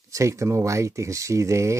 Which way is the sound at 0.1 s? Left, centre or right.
Right.